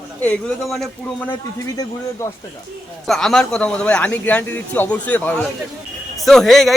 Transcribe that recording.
এগুলো তো মানে পুরো মানে পৃথিবীতে ঘুরে 10 টাকা। তো আমার কথা মতো ভাই, আমি গ্যারান্টি দিচ্ছি, অবশ্যই ভালো লাগবে। So hey.